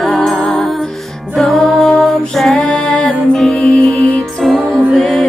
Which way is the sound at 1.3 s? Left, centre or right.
Centre.